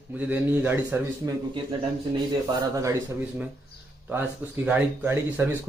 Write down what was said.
मुझे देनी है गाड़ी सर्विस में, क्योंकि इतने टाइम से नहीं दे पा रहा था गाड़ी सर्विस में। तो आज उसकी गाड़ी की सर्विस।